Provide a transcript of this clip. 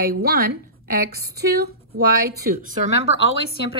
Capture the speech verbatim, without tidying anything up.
Y one, X two, Y two. So remember, always siempre.